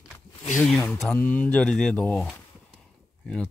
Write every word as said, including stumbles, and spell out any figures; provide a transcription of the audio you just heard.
여기는 단절이 돼도.